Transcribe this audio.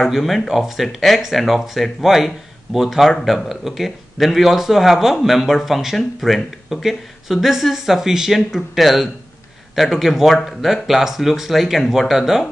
Argument offsetX and offset y, both are double. Okay, then we also have a member function print. Okay, so this is sufficient to tell that, okay, what the class looks like and what are the